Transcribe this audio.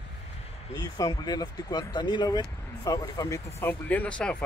Ny fambolena tiako anontaniana hoe rehefa mety ho fambolena sa.